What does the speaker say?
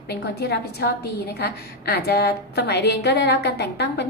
เป็นคนที่รับผิดชอบดีนะคะ อาจจะสมัยเรียนก็ได้รับการแต่งตั้งเป็น